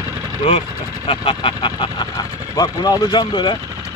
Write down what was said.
Dur. Bak bunu alacağım böyle.